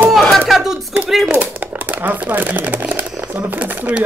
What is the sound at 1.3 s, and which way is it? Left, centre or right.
Speech, right.